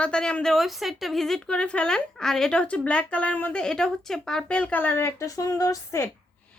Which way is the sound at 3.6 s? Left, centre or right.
Centre.